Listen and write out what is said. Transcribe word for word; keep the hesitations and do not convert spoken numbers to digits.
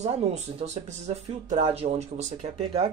Anúncios. Então você precisa filtrar de onde que você quer pegar.